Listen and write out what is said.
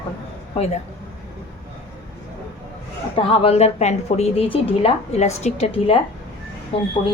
ওই দেখো, একটা হাবালদার প্যান্ট পরিয়ে দিয়েছি, ঢিলা, ইলাস্টিকটা ঢিলা প্যান্ট পরিয়ে।